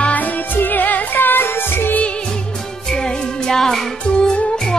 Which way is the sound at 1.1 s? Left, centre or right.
Left.